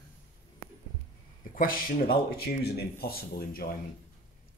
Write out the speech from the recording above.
The question of how to choose an impossible enjoyment.